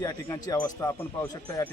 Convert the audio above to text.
या ठिकाणची अवस्था आपण पाहू शकता. या.